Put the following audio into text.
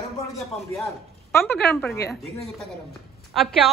गर्म पड़ गया पंप यार, पंप गर्म पड़ गया। देखना कितना गर्म है। अब क्या?